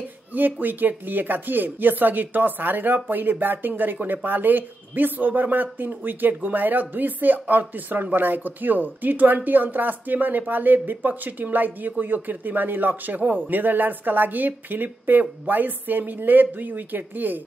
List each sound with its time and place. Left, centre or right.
0.3 s speech: right